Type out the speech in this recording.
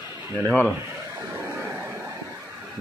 Ini hall.